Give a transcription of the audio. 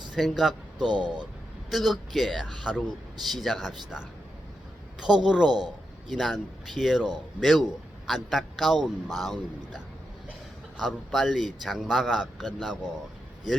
생각도 뜨겁게 하루 시작합시다. 폭우로 인한 피해로 매우 안타까운 마음입니다. 하루빨리 장마가 끝나고.